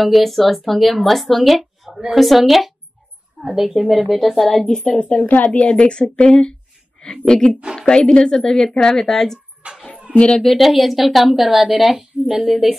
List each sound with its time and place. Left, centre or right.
0.0 s a woman's voice: centre
4.4 s speech: centre
4.6 s a woman's voice: left
4.9 s a woman's voice: left
5.6 s a woman's voice: left
6.2 s a woman's voice: left
9.6 s a sound: right
10.1 s a sound: right
10.4 s a woman's voice: centre
11.9 s a woman's voice: centre
12.4 s speech: centre